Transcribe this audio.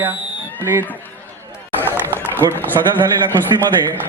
Please. Good. सदर झालेल्या कुस्तीमध्ये.